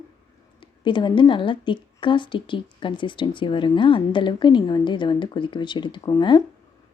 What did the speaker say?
இதை வந்து நல்லா திக்காக ஸ்டிக்கி கன்சிஸ்டன்சி வருங்க. அந்தளவுக்கு நீங்கள் வந்து இதை வந்து கொதிக்க வச்சு எடுத்துக்கோங்க.